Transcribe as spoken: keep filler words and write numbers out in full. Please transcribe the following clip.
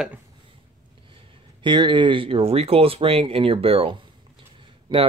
Here is your recoil spring and your barrel. Now